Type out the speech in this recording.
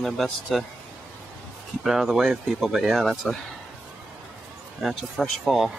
Their best to keep it out of the way of people, but yeah, that's a fresh fall.